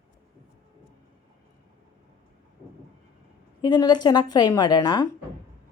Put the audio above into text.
ಇದನ್ನೆಲ್ಲ ಚೆನ್ನಾಗಿ ಫ್ರೈ ಮಾಡೋಣ.